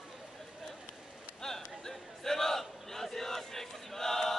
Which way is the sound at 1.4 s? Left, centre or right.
Centre.